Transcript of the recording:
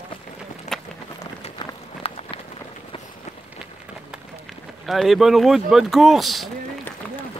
Allez, bonne route, bonne course.